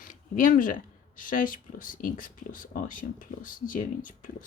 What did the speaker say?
Wiem, że 6 plus x plus 8 plus 9 plus